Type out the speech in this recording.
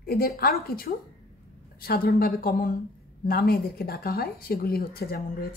এদের আরও কিছু সাধারণভাবে কমন নামে এদেরকে ডাকা হয়, সেগুলি হচ্ছে যেমন রয়েছে।